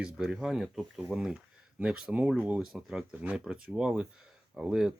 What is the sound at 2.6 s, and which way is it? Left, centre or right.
Speech, centre.